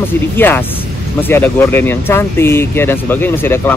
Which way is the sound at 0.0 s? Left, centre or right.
Centre.